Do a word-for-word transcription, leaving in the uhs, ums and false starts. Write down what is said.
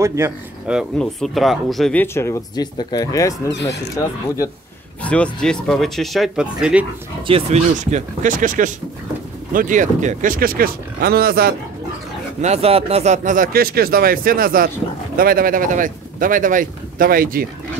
Сегодня, ну, с утра уже вечер, и вот здесь такая грязь. Нужно сейчас будет все здесь повычищать, подстелить те свинюшки. Кыш-кыш-кыш. Ну, детки, кыш-кыш-кыш. А ну назад. Назад, назад, назад. Кыш-кыш, давай, все назад. Давай, давай, давай, давай. Давай, давай, давай, иди.